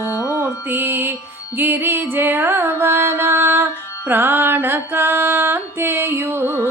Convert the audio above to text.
ಮೂರ್ತಿ ಗಿರಿಜೆಯವನ ಪ್ರಾಣಕಾಂತೆಯು.